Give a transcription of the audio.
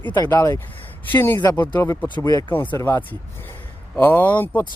I tak dalej. Silnik zaporowy potrzebuje konserwacji. On potrzebuje.